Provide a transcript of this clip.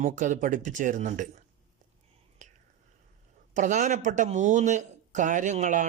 നമുക്കത് പഠിപ്പിച്ചു തരുന്നുണ്ട്. പ്രധാനപ്പെട്ട മൂന്ന് കാര്യങ്ങളാണ്.